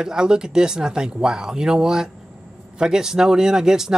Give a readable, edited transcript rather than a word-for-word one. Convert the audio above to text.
I look at this and I think, wow, you know what? If I get snowed in, I get snowed.